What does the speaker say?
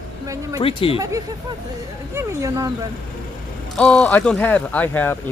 Many, many. Pretty. Maybe you have photo. Give me your number. Oh, I don't have. I have.